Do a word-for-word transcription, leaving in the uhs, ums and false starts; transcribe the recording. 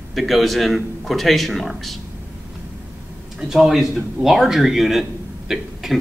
that goes in quotation marks. It's always the larger unit that